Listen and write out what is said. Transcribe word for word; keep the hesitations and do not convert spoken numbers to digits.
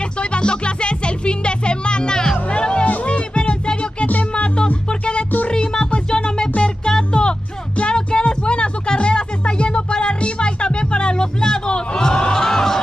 Estoy dando clases el fin de semana. Claro que sí, pero en serio que te mato, porque de tu rima pues yo no me percato. Claro que eres buena, su carrera se está yendo para arriba y también para los lados.